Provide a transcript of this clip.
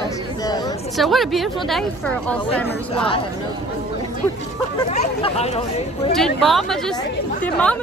So what a beautiful day for Alzheimer's Walk. Did Mama